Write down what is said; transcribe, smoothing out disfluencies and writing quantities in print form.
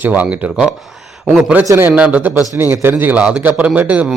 வாங்கிட்டு இருக்கோம். உங்கள் பிரச்சனை என்னன்றது ஃபஸ்ட்டு நீங்கள் தெரிஞ்சுக்கலாம். அதுக்கப்புறமேட்டு.